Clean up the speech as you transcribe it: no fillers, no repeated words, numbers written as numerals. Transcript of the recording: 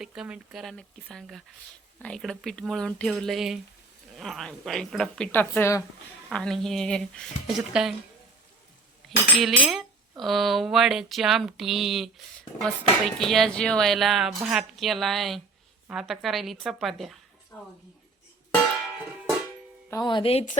ते कमेंट करा, नक्की सांगा. इकडं पीठ मळून ठेवलंय, इकडं पिठाचं. आणि हे ह्याच्यात काय हे केली वड्याची आमटी मस्तपैकी. या जेवायला. भात केलाय, आता करायली चपात्या. तवा द्यायचं.